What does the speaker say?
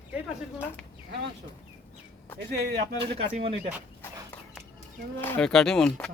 এই পাশের গুলা হ্যাঁ মাংস। এই যে আপনার এই যে কাটিমন এটা। কাটিমন।